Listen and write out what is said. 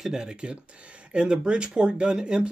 Connecticut, and the Bridgeport Gun